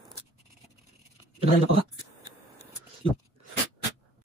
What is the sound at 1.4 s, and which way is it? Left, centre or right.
Speech, right.